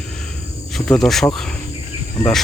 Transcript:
সুপ্রিয় দর্শক, আমরা।